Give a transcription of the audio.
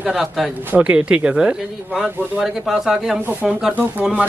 का रास्ता है जी। ओके ठीक है सर। ठीक है जी, वहाँ गुरुद्वारे के पास आके हमको फोन कर दो, फोन हमारे।